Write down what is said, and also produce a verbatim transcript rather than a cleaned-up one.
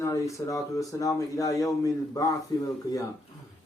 Aleyhissalatu vesselam ila yevmil ba'thi vel kıyam.